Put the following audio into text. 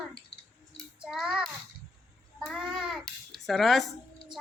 4, 5. સરસ.